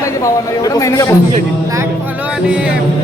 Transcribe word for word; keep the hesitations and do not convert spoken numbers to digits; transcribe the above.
भावांना एवढं मेहनत. लाईक, फॉलो आणि.